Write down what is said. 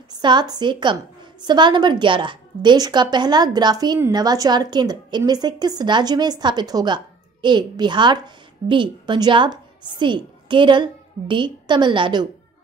7 से कम। सवाल नंबर 11, देश का पहला ग्राफीन नवाचार केंद्र इनमें से किस राज्य में स्थापित होगा? A Bihar, B Punjab, C Kerala, D Tamil Nadu.